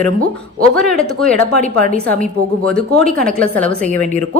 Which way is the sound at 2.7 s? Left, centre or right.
Centre.